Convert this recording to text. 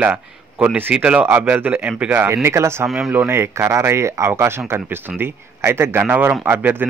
కొన్ని సీట్లలో అభ్యర్థుల ఎంపిక ఎన్నికల సమయంలోనే ఖరారయ్యే అవకాశం కనిపిస్తుంది. అయితే గన్నవరం అభ్యర్థిని